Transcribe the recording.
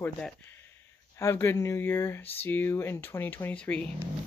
That. Have a good new year. See you in 2023.